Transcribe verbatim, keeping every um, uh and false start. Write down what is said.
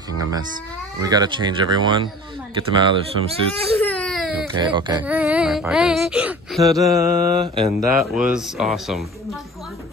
A mess. We gotta change everyone, get them out of their swimsuits. Okay, okay. All right, bye guys. Ta-da! And that was awesome.